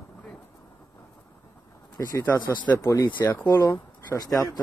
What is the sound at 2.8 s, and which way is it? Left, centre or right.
Speech, left.